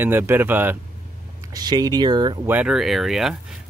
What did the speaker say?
In the bit of a shadier, wetter area.